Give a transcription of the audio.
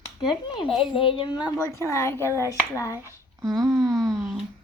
Görmüyor musun? Ellerime bakın arkadaşlar.